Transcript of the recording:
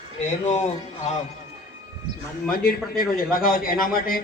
એમનો આ મંદિર પ્રત્યેનો જે લગાવ છે એના માટે.